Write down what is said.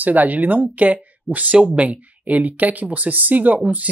Sociedade. Ele não quer o seu bem, ele quer que você siga um